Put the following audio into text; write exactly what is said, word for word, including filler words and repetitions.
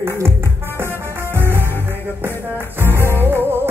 내 곁에 닥치고.